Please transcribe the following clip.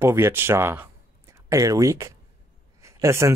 Powietrza Airwick.